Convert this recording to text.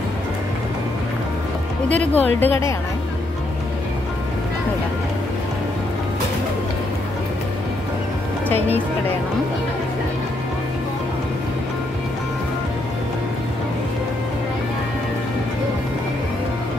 ഇതൊരു ഗോൾഡ് കടയാണ്. ചൈനീസ് കടയാണ്.